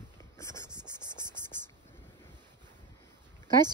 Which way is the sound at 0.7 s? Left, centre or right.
Centre.